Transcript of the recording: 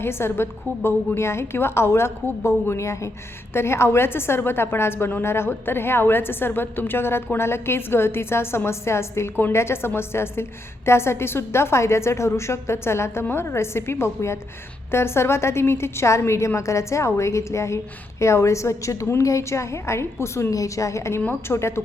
हे सरबत खूप बहुगुणी आहे किंवा आवळा खूप बहुगुणी आहे. तर हे आवळ्याचं सरबत आपण आज बनवणार आहोत. तर हे आवळ्याचं सरबत तुमच्या घरात कोणाला केस गळतीचा समस्या असतील, कोंड्याच्या समस्या असतील, त्यासाठी सुद्धा फायद्याचं ठरू शकतं. चला तर मग रेसिपी बघूयात. तर सर्वात आधी मी इथे 4 मीडियम आकाराचे आवळे घेतले आहे. हे आवळे स्वच्छ धुवून घ्यायचे आहे आणि पुसून घ्यायचे आहे आणि मग छोट्या